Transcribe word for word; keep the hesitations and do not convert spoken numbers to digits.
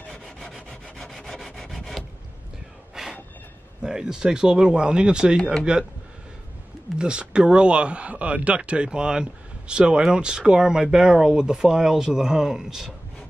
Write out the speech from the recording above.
All right, this takes a little bit of while, and you can see I've got this Gorilla uh, duct tape on so I don't scar my barrel with the files or the hones.